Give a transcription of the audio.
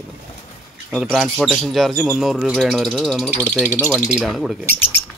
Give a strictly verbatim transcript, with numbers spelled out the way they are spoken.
നമുക്ക് transportation charge മുന്നൂറ് രൂപയാണ് വരുന്നത്. നമ്മൾ കൊടുത്തേക്കുന്ന വണ്ടിയിലാണ് കൊടുക്കേണ്ടത്.